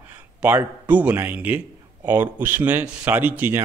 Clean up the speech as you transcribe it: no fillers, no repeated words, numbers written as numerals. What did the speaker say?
Part 2 बनाएंगे और उसमें सारी चीज़ें।